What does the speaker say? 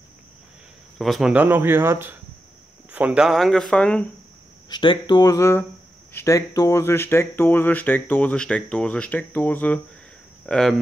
So, was man dann noch hier hat, von da angefangen, Steckdose, Steckdose, Steckdose, Steckdose, Steckdose, Steckdose.